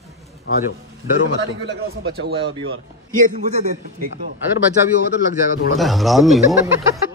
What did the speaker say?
आ जाओ, डरो मत। पता नहीं क्यों लग रहा है उसमें बचा हुआ है अभी। और ये मुझे दे एक तो अगर बचा भी होगा तो लग जाएगा थोड़ा सा। हरामी हो।